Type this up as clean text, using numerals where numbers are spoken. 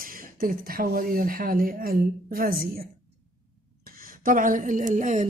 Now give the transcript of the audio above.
تتحول إلى الحالة الغازية. طبعا.